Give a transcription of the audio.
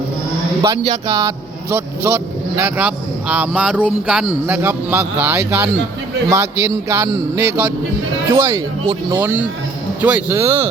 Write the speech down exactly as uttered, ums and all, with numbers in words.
บรรยากาศสดๆนะครับอ่ามารุมกันนะครับ มาขายกัน มากินกัน นี่ก็ ช่วยอุดหนุนช่วยซื้อ